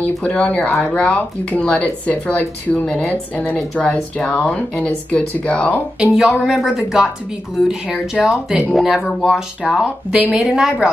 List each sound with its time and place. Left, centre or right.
0.0 s speech: left
6.1 s speech: centre